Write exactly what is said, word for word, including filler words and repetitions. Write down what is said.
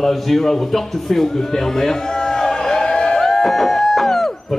Zero or Doctor Feelgood down there. But